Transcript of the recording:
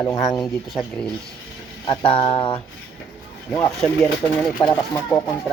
Hangin dito sa grills. At yung accelerator niya na ipalabas magkokontra.